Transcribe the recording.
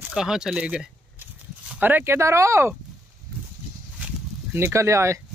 कहाँ चले गए? अरे किधर हो? निकल आए।